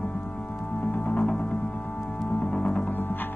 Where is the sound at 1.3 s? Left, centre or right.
Left.